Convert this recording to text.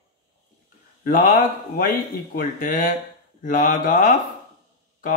Log y equal to log of.